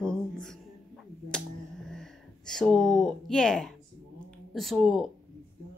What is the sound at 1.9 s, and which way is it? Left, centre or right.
Speech, centre.